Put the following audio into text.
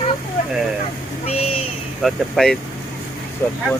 เออ นี่ เราจะไปสวดมนต์